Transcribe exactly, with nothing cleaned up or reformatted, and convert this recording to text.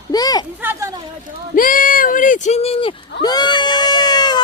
네. 인사하잖아요, 저. 네, 우리 진이님. 네.